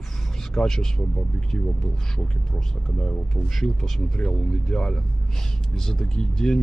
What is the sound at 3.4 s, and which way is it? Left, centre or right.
Speech, centre.